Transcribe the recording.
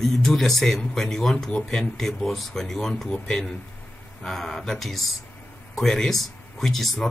You do the same when you want to open tables, when you want to open that is queries, which is not.